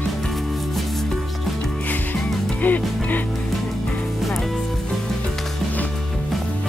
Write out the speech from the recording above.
Nice.